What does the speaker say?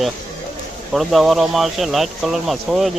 પડદાવાળો માલ છે, લાઇટ કલરમાં 6 જ.